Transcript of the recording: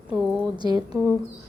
তো যেহেতু